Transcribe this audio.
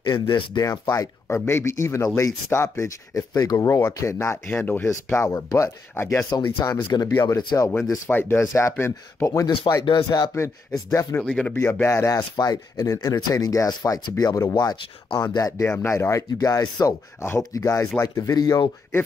in this damn fight, or maybe even a late stoppage if Figueroa cannot handle his power. But I guess only time is going to be able to tell when this fight does happen. But when this fight does happen, it's definitely going to be a badass fight and an entertaining ass fight to be able to watch on that damn night. All right, you guys. So I hope you guys liked the video. If